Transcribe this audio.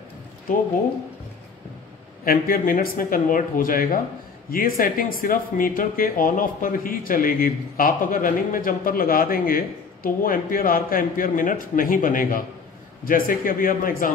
तो वो ampere minutes में कन्वर्ट हो जाएगा। ये सेटिंग सिर्फ मीटर के ऑन ऑफ पर ही चलेगी। आप अगर रनिंग में जंपर लगा देंगे तो वो एम्पियर our का एम्पियर मिनट नहीं बनेगा। जैसे कि अभी अब मैं एग्जाम्पल।